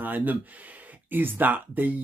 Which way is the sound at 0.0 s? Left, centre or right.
Right.